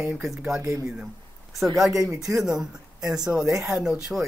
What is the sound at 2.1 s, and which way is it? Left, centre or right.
Speech, right.